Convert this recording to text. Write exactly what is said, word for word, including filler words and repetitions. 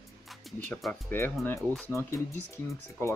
Lixa pra ferro, né? Ou senão aquele disquinho que você coloca.